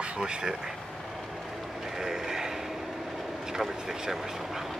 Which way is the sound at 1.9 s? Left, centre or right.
Centre.